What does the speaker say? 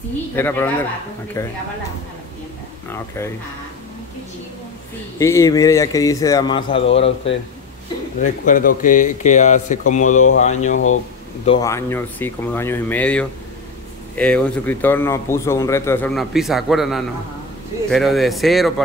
Sí, yo Era para vender. Entregaba, pues, le entregaba a la tienda. Ah, ok. Ajá. Qué chido. Sí. Y mire, ya que dice amasadora usted, recuerdo que hace como 2 años o 2 años, sí, como 2 años y medio, un suscriptor nos puso un reto de hacer una pizza, ¿se acuerdan, Nano? Ajá. Sí, pero de cero para